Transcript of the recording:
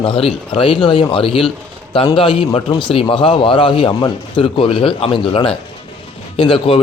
நகரில் ரயில் நிலையம் அருகில் தங்காயி மற்றும் ஸ்ரீ மகா வாராகி அம்மன் திருக்கோவில்கள் அமைந்துள்ளன. இந்த கோவில்.